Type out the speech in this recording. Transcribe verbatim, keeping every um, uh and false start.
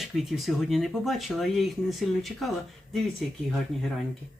Квітів сьогодні не побачила, я їх не сильно чекала. Дивіться, які гарні гераньки.